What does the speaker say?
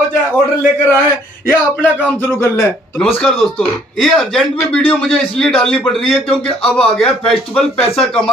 चाहे ऑर्डर लेकर आए या अपना काम शुरू कर लें। नमस्कार दोस्तों, ये अर्जेंट में वीडियो मुझे इसलिए डालनी पड़ रही है क्योंकि अब आ गया फेस्टिवल पैसा कमा।